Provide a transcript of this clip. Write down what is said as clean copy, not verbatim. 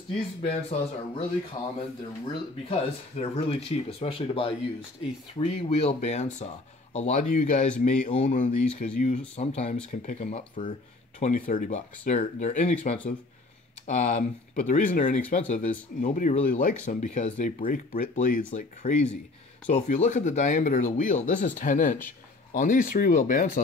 These bandsaws are really common. Because they're really cheap, especially to buy used. A three-wheel bandsaw. A lot of you guys may own one of these because you sometimes can pick them up for 20, 30 bucks. They're inexpensive. But the reason they're inexpensive is nobody really likes them because they break blades like crazy. So if you look at the diameter of the wheel, this is 10 inch. On these three-wheel bandsaws,